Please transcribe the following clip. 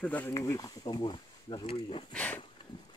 Ты даже не выехать потом будешь. Даже выедешь.